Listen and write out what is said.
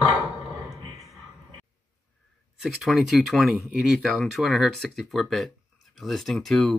62220, 88,200 hertz, 64-bit. I've been listening to